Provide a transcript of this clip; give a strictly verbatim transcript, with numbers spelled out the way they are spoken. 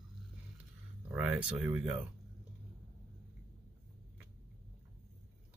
All right, so here we go.